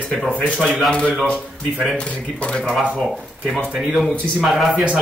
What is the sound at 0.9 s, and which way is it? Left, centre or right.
Speech, left.